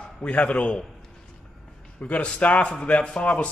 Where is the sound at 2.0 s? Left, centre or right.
Left.